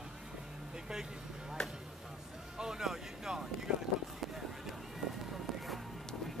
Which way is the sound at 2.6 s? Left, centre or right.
Centre.